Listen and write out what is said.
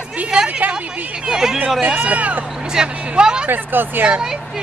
He says it can't be beat. Yeah, but do you know the answer? Crisco's here.